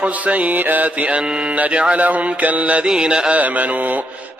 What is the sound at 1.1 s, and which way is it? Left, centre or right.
Mantra, right.